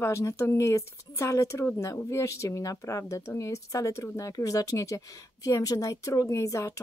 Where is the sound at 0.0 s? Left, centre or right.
Left.